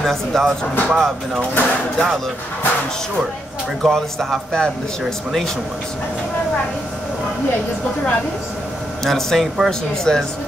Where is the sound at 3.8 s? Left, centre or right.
Centre.